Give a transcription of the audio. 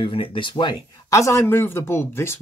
Moving it this way. As I move the bulb this